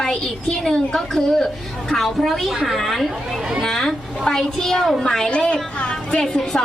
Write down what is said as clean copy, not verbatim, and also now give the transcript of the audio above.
ไปอีกที่หนึ่งก็คือเขาพระวิหารนะ ไปเที่ยวหมายเลข 72